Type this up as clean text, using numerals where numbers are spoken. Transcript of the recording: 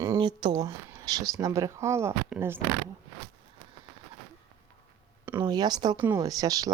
Не то. Щось набрехала, не знаю. Ну, я столкнулася, йшла.